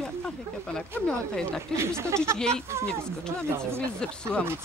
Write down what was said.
Ach, jak ja pana miała ta jedna pierś wyskoczyć, jej nie wyskoczyła, więc również zepsuła mu.